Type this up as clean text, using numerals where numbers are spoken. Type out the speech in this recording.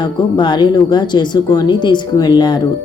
భార్యలుగా చేసుకొని తీసుకువెళ్లారు.